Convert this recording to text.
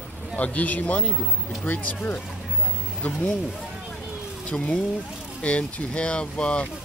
Gizhi Manidoo, the Great Spirit, the move, to move and to have